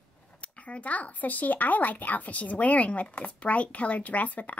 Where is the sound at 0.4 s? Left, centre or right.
Left.